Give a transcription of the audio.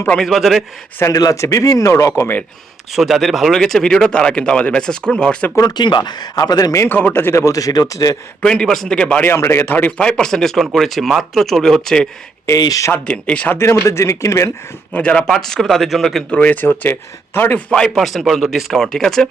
Promise বাজারে sandal আছে বিভিন্ন রকমের। সো যাদের ভালো লেগেছে ভিডিওটা তারা কিন্তু আমাদের মেসেজ করুন, হোয়াটসঅ্যাপ করুন, কিংবা আপনাদের মেইন খবরটা যেটা বলছে সেটা হচ্ছে যে 20% থেকে বাড়িয়ে আমরা এটাকে 35% ডিসকাউন্ট করেছি। মাত্র চলবে হচ্ছে এই 7 দিন। এই 7 দিনের মধ্যে যিনি কিনবেন, যারা পারচেস করবে তাদের জন্য কিন্তু রয়েছে হচ্ছে 35% পর্যন্ত ডিসকাউন্ট, ঠিক আছে?